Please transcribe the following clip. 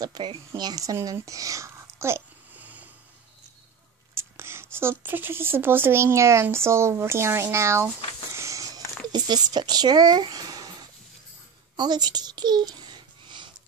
Slipper. Yeah, some of them. Okay. So the first picture is supposed to be in here, I'm still working on right now, is this picture. Oh, it's Kiki.